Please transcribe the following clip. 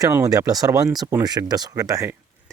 चॅनलमध्ये आपल्या सर्वांचं पुन्हा एकदा स्वागत आहे.